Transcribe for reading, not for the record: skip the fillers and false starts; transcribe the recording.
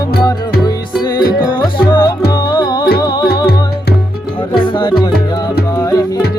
তোমার হইছে গো সময়, ঘর সারিয়া বাহিরে।